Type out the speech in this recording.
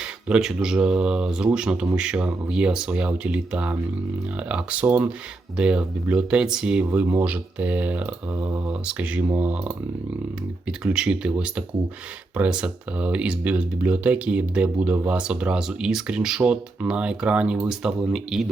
До речі, дуже зручно, тому що є своя утиліта Axon, де в бібліотеці ви можете, скажімо, підключити ось таку пресет із бібліотеки, де буде у вас одразу і скріншот на екрані виставлений, і